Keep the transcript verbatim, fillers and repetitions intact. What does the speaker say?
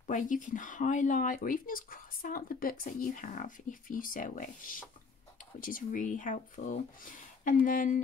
where you can highlight or even just cross out the books that you have if you so wish, which is really helpful. And then